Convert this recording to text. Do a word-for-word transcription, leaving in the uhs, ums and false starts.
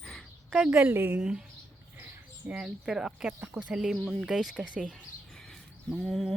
Kagaling. Yan. Pero akyat ako sa lemon, guys, kasi mangunguha.